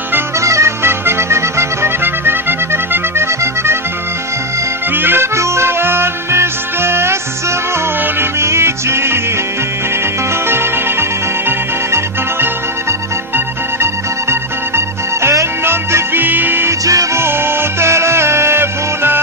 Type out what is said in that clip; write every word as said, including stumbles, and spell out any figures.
Per due anni stessimo nemici e non ti fecimo telefonare.